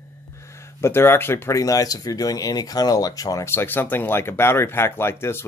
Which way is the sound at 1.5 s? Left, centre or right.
Left.